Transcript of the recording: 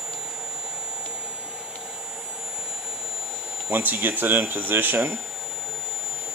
Once he gets it in position,